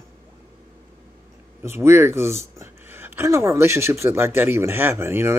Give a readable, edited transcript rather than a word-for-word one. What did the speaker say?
It's weird because I don't know why relationships like that even happen. You know what